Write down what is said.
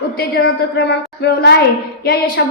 उत्तेजनार्थ क्रमांक मिळवला आहे. या यशा.